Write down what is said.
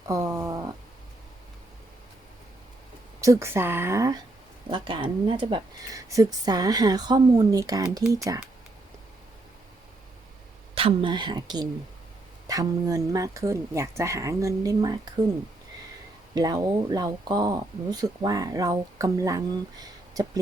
ศึกษา ละกันน่าจะแบบศึกษาหาข้อมูลในการที่จะ ทำมาหากิน ทำเงินมากขึ้น อยากจะหาเงินได้มากขึ้น แล้วเราก็รู้สึกว่าเรากำลังจะเป